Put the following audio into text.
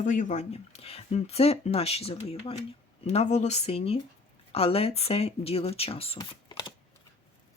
Завоювання. Це наші завоювання. На волосині, але це діло часу.